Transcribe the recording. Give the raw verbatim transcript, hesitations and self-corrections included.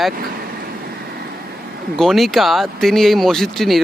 এক গণিকা তিনি এই মসজিদটি।